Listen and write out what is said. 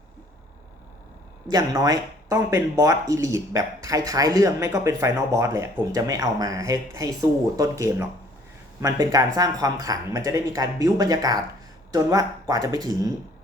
อย่างน้อยต้องเป็นบอส elite แบบท้ายๆเรื่องไม่ก็เป็น final boss แหละ ผมจะไม่เอามาให้สู้ต้นเกมหรอก มันเป็นการสร้างความขลัง มันจะได้มีการบิ้วบรรยากาศ จนว่ากว่าจะไปถึง